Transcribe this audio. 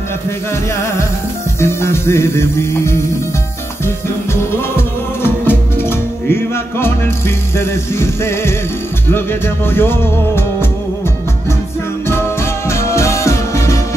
La plegaria que nace de mí. Iba con el fin de decirte lo que te amo yo.